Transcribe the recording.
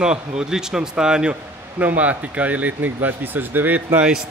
V odličnem stanju, pnevmatika je letnik 2019.